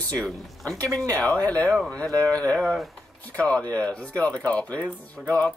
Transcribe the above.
Soon. I'm coming now. Hello, hello, hello. Just car, yeah. Just get out of the car, please. Get out.